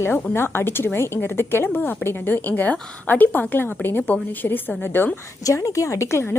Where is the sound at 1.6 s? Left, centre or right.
Left.